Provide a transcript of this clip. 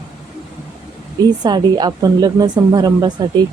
ही साडी आपण लग्न समारंभासाठी.